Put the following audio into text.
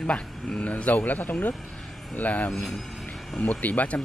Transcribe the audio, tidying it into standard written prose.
Bản dầu lắp ráp trong nước là 1 tỷ 300.